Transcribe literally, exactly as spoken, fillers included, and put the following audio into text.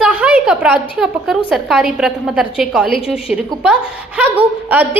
ಸಹಾಯಕ ಪ್ರಾಧ್ಯಾಪಕರು, ಸರ್ಕಾರಿ ಪ್ರಥಮ ದರ್ಜೆ ಕಾಲೇಜು ಶಿರಗುಪ್ಪ ಹಾಗೂ.